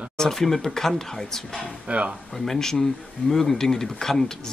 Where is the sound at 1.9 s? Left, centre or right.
Right.